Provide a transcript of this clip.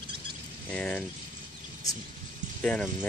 And it's been a minute.